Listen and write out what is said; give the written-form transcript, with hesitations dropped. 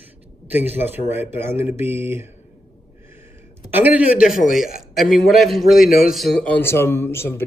things left and right, but I'm gonna do it differently. I mean, what I've really noticed on some